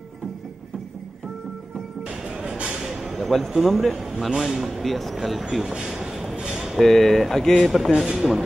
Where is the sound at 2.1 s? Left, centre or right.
Centre.